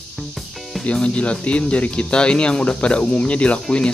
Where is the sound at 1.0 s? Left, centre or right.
Left.